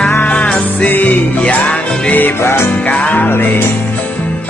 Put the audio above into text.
Nasi yang dibekali.